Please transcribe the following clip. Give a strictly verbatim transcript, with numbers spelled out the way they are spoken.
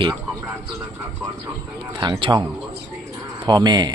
จ ทางช่อง พ่อแม่